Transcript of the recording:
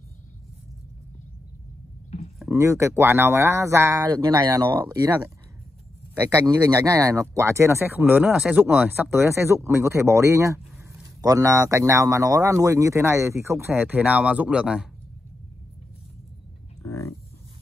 Như cái quả nào mà đã ra được như này là nó, ý là cái cành như cái nhánh này này, nó quả trên nó sẽ không lớn nữa, nó sẽ rụng rồi, sắp tới nó sẽ rụng, mình có thể bỏ đi nhá. Còn cành nào mà nó đã nuôi như thế này thì không thể nào mà rụng được này. Đấy.